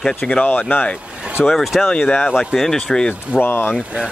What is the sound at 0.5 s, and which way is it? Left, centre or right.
Speech, left.